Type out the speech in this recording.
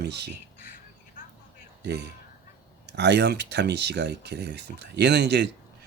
C. 네. 아연 비타민 C가 이렇게 되어 있습니다. 얘는 이제